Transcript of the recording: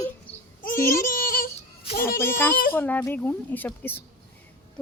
সিম, তারপরে কাঁচকলা, বেগুন, এসব কিছু।